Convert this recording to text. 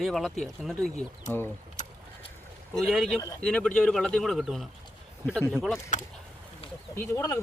ഈ വള്ളത്തിയാ ചെന്നിട്ട് നിൽക്കുക. ഓ. വിചാരിക്കും ഇതിനെ പിടിച്ച ഒരു വള്ളത്തിയും കൂടെ കിട്ടുമെന്ന്. കിട്ടത്തില്ല, കൊള്ളത്തില്ല. ഈ ചൂടനൊക്കെ.